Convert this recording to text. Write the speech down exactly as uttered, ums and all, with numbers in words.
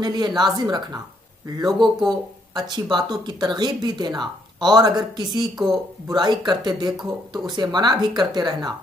लिए लाजिम रखना, लोगों को अच्छी बातों की तरगीब भी देना और अगर किसी को बुराई करते देखो तो उसे मना भी करते रहना।